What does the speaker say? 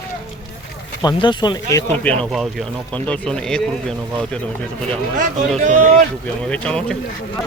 1501 રૂપિયાનો ભાવ થયો આનો. 1501 રૂપિયાનો ભાવ થયો. તમે જોઈ શકો છો, આમાં 1501 રૂપિયામાં વેચાણો છે.